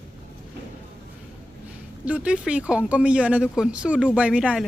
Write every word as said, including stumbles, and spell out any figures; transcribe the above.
ดูตี้ฟรีของก็ไม่เยอะนะทุกคน สู้ดูไบไม่ได้เลย